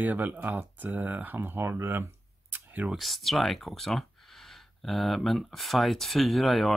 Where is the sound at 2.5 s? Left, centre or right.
Right.